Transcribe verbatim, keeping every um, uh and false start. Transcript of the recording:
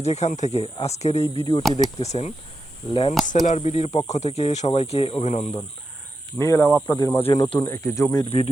যেখান থেকে আজকের এই ভিডিওটি দেখতেছেন, ল্যান্ড সেলার বিডির পক্ষ থেকে সবাইকে অভিনন্দন। নিয়ে এলাম আপনাদের মাঝে নতুন একটি জমির ভিডিও।